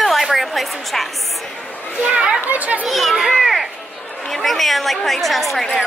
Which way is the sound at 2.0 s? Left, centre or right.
Right.